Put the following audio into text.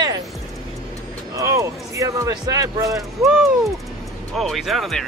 Oh, see you on the other side, brother. Woo! Oh, he's out of there.